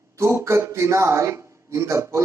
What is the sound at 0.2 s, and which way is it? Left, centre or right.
A man's voice, right.